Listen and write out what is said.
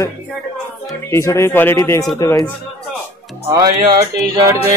T shirt की quality देख सकते हो guys. T shirt.